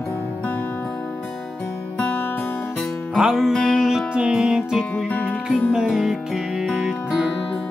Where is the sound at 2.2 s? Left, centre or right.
Left.